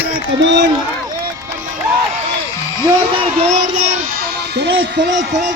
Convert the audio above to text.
Come on, જોરદાર જોરદાર, સરસ સરસ સરસ.